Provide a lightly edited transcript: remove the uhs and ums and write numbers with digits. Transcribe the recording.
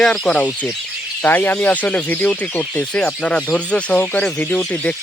Share করা উচিত। তাই আমি আসলে ভিডিওটি করতেছি, আপনারা ধৈর্য সহকারে ভিডিওটি দেখতে।